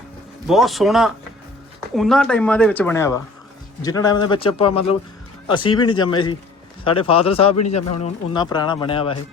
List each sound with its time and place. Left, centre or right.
0.4 s speech: centre